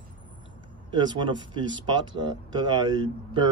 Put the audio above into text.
Is one of the spots that I